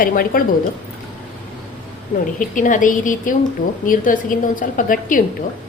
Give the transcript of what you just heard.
ಸರಿ ಮಾಡಿಕೊಳ್ಬೋದು. ನೋಡಿ, ಹಿಟ್ಟಿನ ಹದ ಈ ರೀತಿ ಉಂಟು. ನೀರು ದೋಸೆಗಿಂತ ಒಂದು ಸ್ವಲ್ಪ ಗಟ್ಟಿ ಉಂಟು.